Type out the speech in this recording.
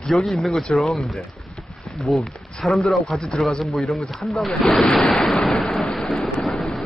여기 있는 것처럼 뭐 사람들하고 같이 들어가서 뭐 이런 거 한 다음에.